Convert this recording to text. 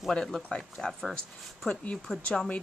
What it looked like at first. You put Gelmade